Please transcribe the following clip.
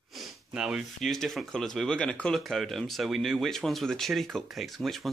Now we've used different colours. We were going to colour code them so we knew which ones were the chili cupcakes and which ones